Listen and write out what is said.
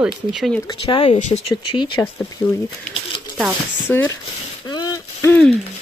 Ничего нет к чаю. Я сейчас что-то чаи часто пью. Так, сыр.